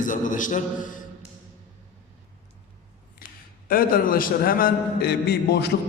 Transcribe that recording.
Arkadaşlar. Evet arkadaşlar, hemen bir boşluk.